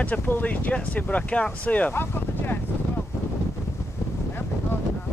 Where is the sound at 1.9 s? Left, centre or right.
Left.